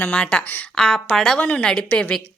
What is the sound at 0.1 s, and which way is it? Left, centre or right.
Speech, left.